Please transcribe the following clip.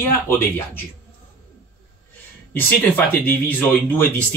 O dei viaggi. Il sito infatti è diviso in due distinti.